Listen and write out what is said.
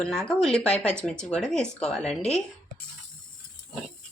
ఉల్లిపాయ పచ్చిమిర్చి కూడా వేసుకోవాలండి.